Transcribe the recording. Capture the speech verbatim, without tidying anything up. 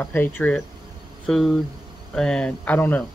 Patriot food, and I don't know.